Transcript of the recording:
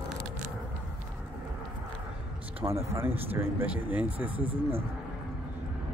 It's kind of funny staring back at your ancestors, isn't it?